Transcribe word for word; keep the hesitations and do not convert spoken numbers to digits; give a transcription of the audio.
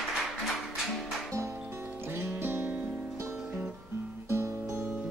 (no speech)